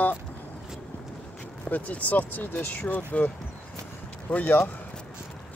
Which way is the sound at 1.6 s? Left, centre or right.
Left.